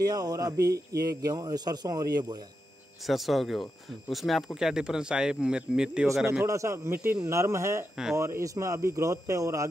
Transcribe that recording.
लिया और अभी ये गेहूँ, सरसों और ये बोया। सरसों और गेहूँ, उसमें आपको क्या डिफरेंस आए मिट्टी वगैरह में? थोड़ा सा मिट्टी नरम है और इसमें अभी ग्रोथ पे और आगे।